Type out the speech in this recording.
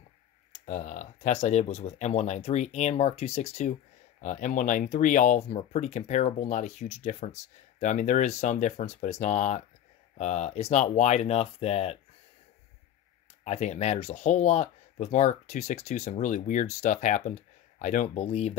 Test I did was with M193 and Mark 262. M193, all of them are pretty comparable, not a huge difference. I mean, there is some difference, but it's not wide enough that I think it matters a whole lot. With Mark 262, some really weird stuff happened. I don't believe